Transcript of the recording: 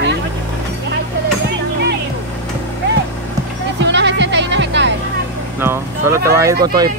Y si uno se sienta ahí no se cae. No, solo te vas a ir con todo y